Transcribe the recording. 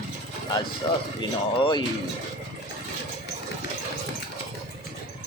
Asos, Pinoy.